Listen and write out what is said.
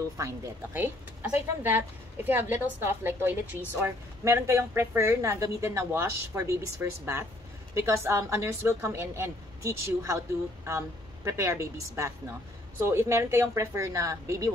Find it, okay? Aside from that, if you have little stuff like toiletries or meron kayong prefer na gamitin na wash for baby's first bath, because a nurse will come in and teach you how to prepare baby's bath, no? So, if meron kayong prefer na baby